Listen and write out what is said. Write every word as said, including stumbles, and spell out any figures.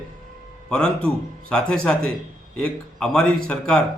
પરંતુ સાથે સાથે એક અમારી સરકાર.